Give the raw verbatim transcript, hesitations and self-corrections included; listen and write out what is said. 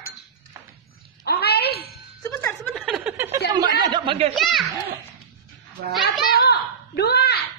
Oke. Sebentar, sebentar. Emaknya nggak pakai. Satu, dua,